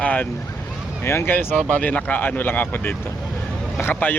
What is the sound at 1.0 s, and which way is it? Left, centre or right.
Speech, left.